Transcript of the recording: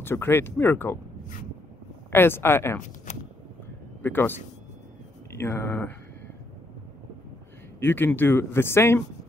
To create miracle as I am, because you can do the same.